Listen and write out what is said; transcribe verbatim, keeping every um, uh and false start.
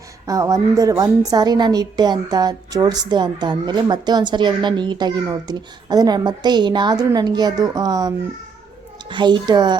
ಒಂದು ಒಂದು ಸಾರಿ ನಾನು ಇಟ್ಟೆ ಅಂತ ಜೋಡಿಸ್ದೆ ಅಂತ ಅಂದಮೇಲೆ ಮತ್ತೆ ಒಂದು ಸಾರಿ ಅದನ್ನು ನೀಟಾಗಿ ನೋಡ್ತೀನಿ. ಅದನ್ನು ಮತ್ತೆ ಏನಾದರೂ ನನಗೆ ಅದು ಹೈಟ್.